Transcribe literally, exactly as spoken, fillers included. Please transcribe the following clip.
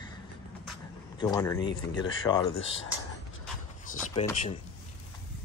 Go underneath and get a shot of this suspension.